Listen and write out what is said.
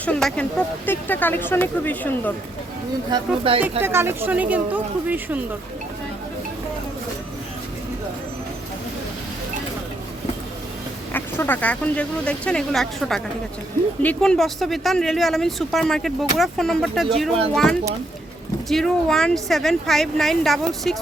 দেখেন, প্রত্যেকটা কালেকশনই খুবই সুন্দর, প্রত্যেকটা কালেকশনই কিন্তু খুবই সুন্দর। 100 টাকা। এখন যেগুলো দেখছেন এগুলো 100 টাকা, ঠিক আছে। Likon Bastrabitan, railway Alamin super market, Bogura. Phone নম্বরটা 010175966।